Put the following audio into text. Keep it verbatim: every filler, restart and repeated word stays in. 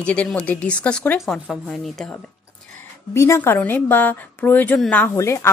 নিজেদের মধ্যে ডিসকাস করে কনফার্ম হয়ে নিতে হবে। বিনা কারণে বা প্রয়োজন না হলে।